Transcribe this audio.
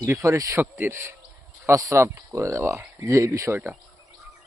বিপরীত শক্তির প্রস্রাব করে দেওয়া যে বিষয়টা।